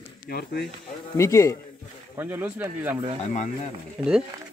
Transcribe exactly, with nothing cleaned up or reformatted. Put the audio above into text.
ఎవరికి? మీకే. కొంచెం లూజ్ ప్లేట్ తమ్ముడు. ఏంటిది?